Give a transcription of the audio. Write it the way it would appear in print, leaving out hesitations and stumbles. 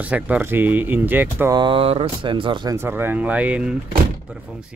Sektor di injektor, sensor-sensor yang lain berfungsi.